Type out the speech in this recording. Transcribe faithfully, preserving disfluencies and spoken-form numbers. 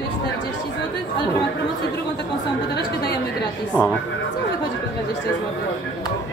czterdzieści złotych, ale w ramach promocji drugą taką samą buteleczkę dajemy gratis. O. Co wychodzi po dwadzieścia złotych.